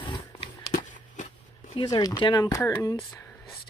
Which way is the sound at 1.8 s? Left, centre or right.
Left.